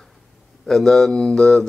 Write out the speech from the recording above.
And then the